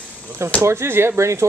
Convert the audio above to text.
Some torches, yeah, brand new torches.